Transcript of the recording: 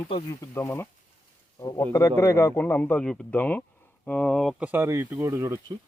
అంతా చూపిద్దాం మనం, ఒక్క దగ్గరే కాకుండా అంతా చూపిద్దాము. ఒక్కసారి ఇటు కూడా చూడొచ్చు.